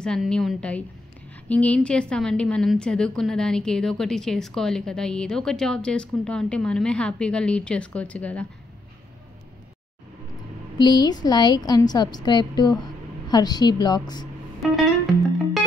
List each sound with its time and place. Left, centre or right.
0.0 s a woman's voice: centre
10.8 s a woman's voice: centre
14.6 s a woman's voice: centre